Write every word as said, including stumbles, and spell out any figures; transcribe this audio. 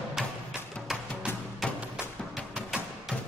(no speech)